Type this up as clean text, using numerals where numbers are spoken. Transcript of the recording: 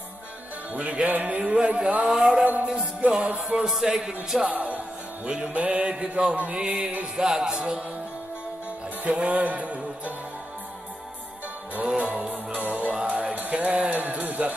Will you get me right out of this godforsaken child? Will you make it on me? Is that so? I can't do that. Oh no, I can't do that.